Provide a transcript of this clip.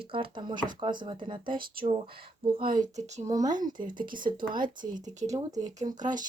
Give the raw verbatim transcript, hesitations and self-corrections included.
Карта може вказувати на те, що бувають такі моменти, такі ситуації, такі люди, яким краще.